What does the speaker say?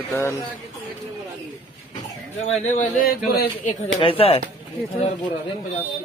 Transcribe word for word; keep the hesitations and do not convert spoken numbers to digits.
तर कैसा है?